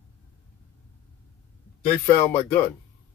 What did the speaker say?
They found my gun.